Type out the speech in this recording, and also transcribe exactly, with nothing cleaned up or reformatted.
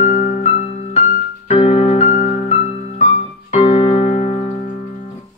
(no speech)